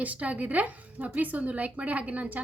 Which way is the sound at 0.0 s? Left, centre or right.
Right.